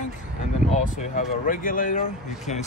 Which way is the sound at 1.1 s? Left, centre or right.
Left.